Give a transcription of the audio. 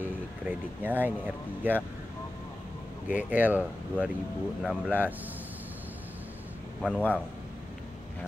Kreditnya ini Ertiga GL 2016 manual.